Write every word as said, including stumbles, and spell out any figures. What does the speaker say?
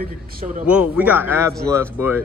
Well, we got abs left, but.